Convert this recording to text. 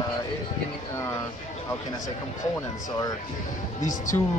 how can I say, components, or these two